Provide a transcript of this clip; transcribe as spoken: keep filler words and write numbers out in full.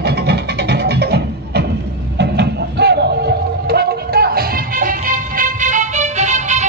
Bacolod, Papunta!